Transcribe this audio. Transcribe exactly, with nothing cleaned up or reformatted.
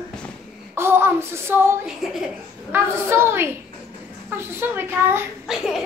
Oh, I'm so sorry. I'm so sorry. I'm so sorry, Kyla.